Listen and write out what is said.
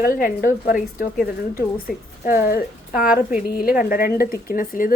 രണ്ടും ഇപ്പോൾ റീസ്റ്റോക്ക് ചെയ്തിട്ടുണ്ട്. 2 6 6 പിടിയിൽ കണ്ടോ, രണ്ട് തിക്നെസ്സിൽ. ഇത്.